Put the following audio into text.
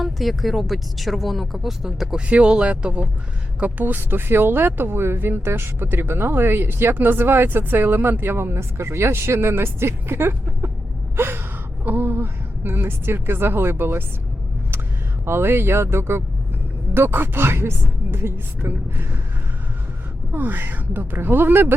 Який робить червону капусту, таку фіолетову капусту фіолетовою, він теж потрібен. Але як називається цей елемент, я вам не скажу. Я ще не настільки заглибилась. Але я докопаюсь до істини. Ой, добре. Головне.